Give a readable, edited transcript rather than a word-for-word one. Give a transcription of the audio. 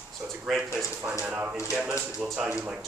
So it's a great place to find that out. And GetListed will tell you like